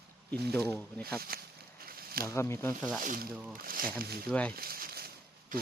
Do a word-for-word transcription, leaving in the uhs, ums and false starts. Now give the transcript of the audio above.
อินโดนะครับ แล้วก็มีต้นสละอินโดแซมอยู่ด้วย